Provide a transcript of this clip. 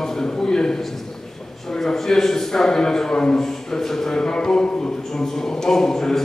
Następuje. Paragraf pierwszy. Skargę na działalność PCPR w Malborku dotyczącą odmowy udzielenia